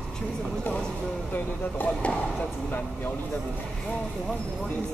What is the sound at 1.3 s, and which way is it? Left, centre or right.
Speech, left.